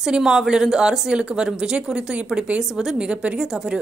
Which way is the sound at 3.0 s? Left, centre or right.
Centre.